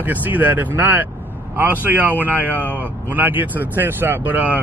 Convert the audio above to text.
Can see that. If not, I'll show y'all when I get to the tent shop. But